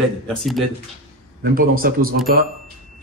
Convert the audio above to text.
Merci Bled. Même pendant sa pause repas.